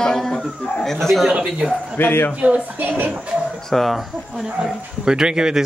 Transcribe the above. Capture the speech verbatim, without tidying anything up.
Video, video. Video. So we're drinking with this.